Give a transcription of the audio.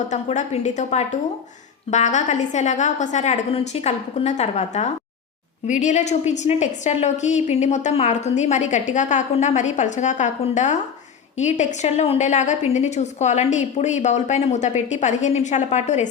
మొత్తం కూడా పిండితో పాటు బాగా కలిసేలాగా ఒకసారి అడుగు నుంచి కలుపుకున్న తర్వాత వీడియోలో చూపించిన టెక్స్చర్లోకి ఈ పిండి మొత్తం మారుతుంది. మరి గట్టిగా కాకుండా మరి పలచగా కాకుండా ఈ టెక్స్చర్లో ఉండేలాగా పిండిని చూసుకోవాలండి. ఇప్పుడు ఈ బౌల్ పైన మూత పెట్టి 15 నిమిషాల పాటు రెస్ట్.